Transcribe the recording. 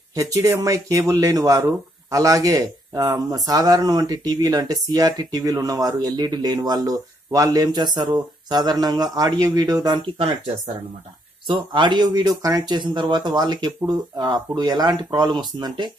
HDMI cable లేని వారు, అలాగే సాధారణ వంటి టీవీలు అంటే CRT టీవీలు ఉన్నవారు, LED లేని వాళ్ళు ఏం చేస్తారు, సాధారణంగా ఆడియో వీడియో దానికి కనెక్ట్ చేస్తారనమాట. So audio video connect చేసిన తర్వాత వాళ్ళకి అప్పుడు ఎలాంటి ప్రాబ్లం వస్తుందంటే,